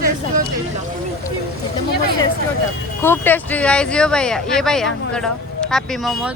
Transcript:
खूप tasty guys. यो भैया, ये भैया कडं हॅपी मोमोज.